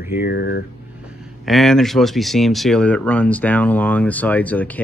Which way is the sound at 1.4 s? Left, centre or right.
Centre.